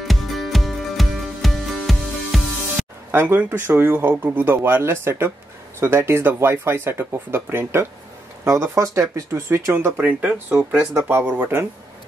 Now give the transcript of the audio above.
I'm going to show you how to do the wireless setup. So that is the Wi-Fi setup of the printer. Now the first step is to switch on the printer. So press the power button.